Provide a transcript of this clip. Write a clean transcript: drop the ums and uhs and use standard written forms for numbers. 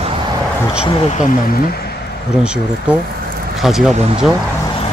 그 추목을 딴 나무는 이런 식으로 또 가지가 먼저.